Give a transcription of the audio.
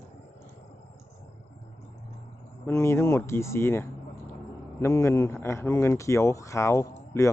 มันมีทั้งหมดกี่สีเนี่ย น้ำเงินอ่ะน้ำเงินเขียวขาวเหลือง